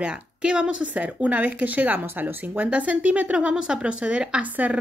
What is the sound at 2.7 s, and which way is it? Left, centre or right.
Speech, right.